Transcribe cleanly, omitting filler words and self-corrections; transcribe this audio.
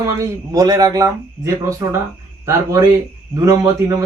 আমি বলে রাখলাম যে প্রশ্নটা, তারপরে 2 নম্বর, 3 নম্বর।